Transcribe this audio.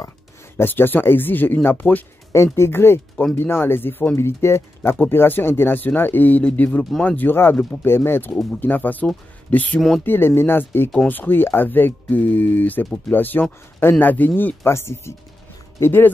La situation exige une approche intégrée combinant les efforts militaires, la coopération internationale et le développement durable pour permettre au Burkina Faso de surmonter les menaces et construire avec ses populations un avenir pacifique. Et bien les